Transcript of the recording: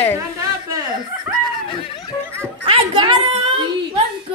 Stand up, Bess. I got him. Let's go.